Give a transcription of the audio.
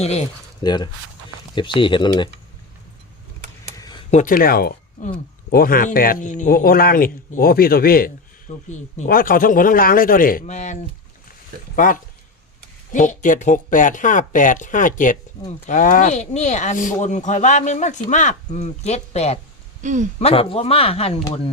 นี่ดิ เดี๋ยวนะ FC เห็นนำเนี่ยงวดที่แล้ว อืม โอ้58 นี่ โอ้ โอ้ ล่างนี่ โอ้ พี่ตัวพี่ ตัวพี่นี่ ว่าเขาทั้งบนทั้งล่างเลยตัวนี้ แม่น ปาด 67 68 58 57 อืม ปาด นี่อันบนข่อยว่ามันสิมา 78 มัน ครับ บ่มาหันบน